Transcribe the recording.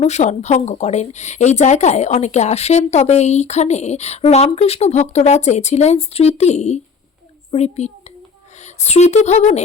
অনশন ভঙ্গ করেন। এই জায়গায় অনেকে আসেন, তবে এইখানে রামকৃষ্ণ ভক্তরা চেয়েছিলেন স্মৃতিভবনে।